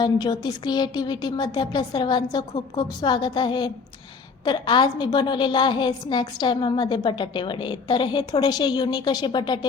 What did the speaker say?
ज्योतिष क्रिएटिव्हिटीमध्ये आपल्या सर्वांचं खूप खूप स्वागत आहे. तर आज मी बनवलेलं आहे स्नॅक्स टायमामध्ये बटाटे वडे. तर हे थोडेसे युनिक असे बटाटे.